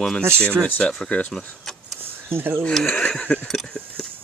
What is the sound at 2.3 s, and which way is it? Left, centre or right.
Speech, right.